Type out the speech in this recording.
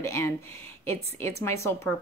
And it's my sole purpose.